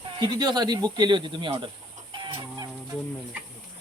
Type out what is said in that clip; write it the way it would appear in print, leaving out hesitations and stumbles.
किती दिवस आधी बुक केली होती तुम्ही ऑर्डर? 2 महिने.